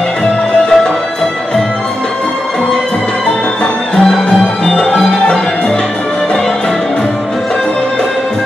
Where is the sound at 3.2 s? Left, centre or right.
Centre.